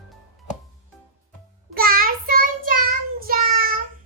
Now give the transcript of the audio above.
Garsoncu amca.